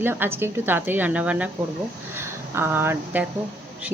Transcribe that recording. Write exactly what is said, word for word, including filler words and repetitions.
আজকে একটু তাড়াতাড়ি রান্নাবান্না করব। আর দেখো।